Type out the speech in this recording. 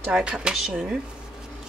die cut machine.